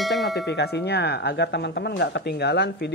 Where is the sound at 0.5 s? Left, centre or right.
Left.